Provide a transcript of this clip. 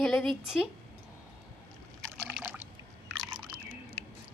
ঢেলে দিচ্ছি।